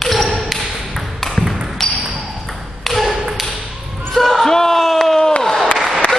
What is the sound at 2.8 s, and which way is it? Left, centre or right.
Tap, centre.